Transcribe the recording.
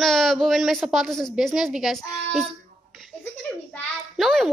Ruin my Zapatos' business because he's... Is it gonna be bad? No, it